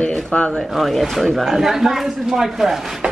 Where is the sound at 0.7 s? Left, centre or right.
Centre.